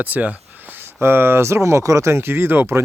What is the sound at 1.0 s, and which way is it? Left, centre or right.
Speech, right.